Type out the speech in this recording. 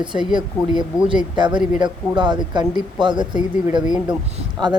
செய்யக்கூடிய பூஜை தவறிவிடக்கூடாது, கண்டிப்பாக செய்துவிட வேண்டும். அதன்.